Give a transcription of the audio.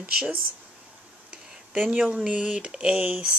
Inches. Then you'll need a